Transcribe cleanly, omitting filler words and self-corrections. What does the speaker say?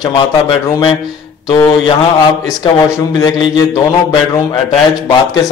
चमाता bedroom है। तो यहाँ आप इसका वॉशरूम भी देख लीजिए, दोनों bedroom attach bath के।